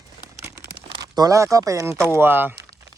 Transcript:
ตัวแรกก็เป็นตัว